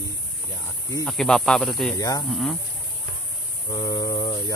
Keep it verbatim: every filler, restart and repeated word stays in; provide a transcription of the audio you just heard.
Ya, aki. Aki bapak berarti. Saya. Mm-mm. Eh, ya.